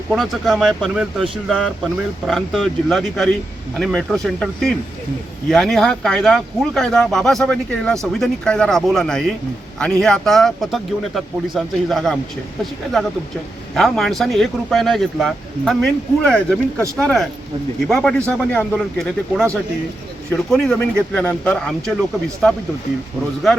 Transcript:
कोणाचं काम आहे? पनवेल तहसीलदार, पनवेल प्रांत, जिल्हाधिकारी आणि मेट्रो सेंटर 3 यांनी हा कायदा, कुळ कायदा, बाबासाहेबांनी केलेला संविधानिक कायदा राबवला नाही आणि हे आता पथक घेऊन येतात पोलिसांचं, ही जागा आमची आहे. कशी काय जागा तुमची आहे? ह्या माणसाने एक रुपया नाही घेतला. हा मेन कुळ आहे, जमीन कसणार आहे. दिबा पाटील साहेबांनी आंदोलन केले ते कोणासाठी? सिडकोनी जमीन घेतल्यानंतर आमचे लोक विस्थापित होतील, रोजगार.